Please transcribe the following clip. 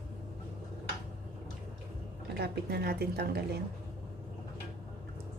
Malapit na natin tanggalin.